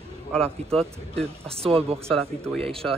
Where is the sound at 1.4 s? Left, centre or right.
Centre.